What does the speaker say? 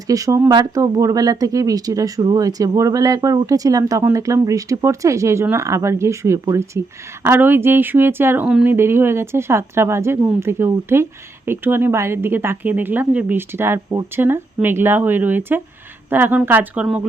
আজকে সোমবার, তো ভোরবেলা থেকেই বৃষ্টিটা শুরু হয়েছে। ভোরবেলা একবার উঠেছিলাম, তখন দেখলাম বৃষ্টি পড়ছে, সেই জন্য আবার গিয়ে শুয়ে পড়েছি। আর ওই যেই শুয়েছি আর অমনি দেরি হয়ে গেছে, 7টা বাজে। ঘুম থেকে উঠেই একটুখানি বাইরের দিকে তাকিয়ে দেখলাম যে বৃষ্টিটা আর পড়ছে না, মেঘলা হয়ে রয়েছে। তো এখন কাজকর্মগুলো